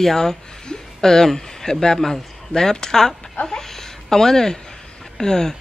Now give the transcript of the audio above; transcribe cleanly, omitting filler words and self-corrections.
Y'all, about my laptop. Okay. I want to.